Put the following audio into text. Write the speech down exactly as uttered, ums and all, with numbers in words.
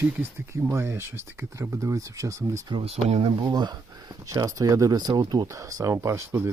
Якісь такі має, щось таке треба дивитися, часом десь правосонів не було. Часто я дивлюся отут, саме перше тут.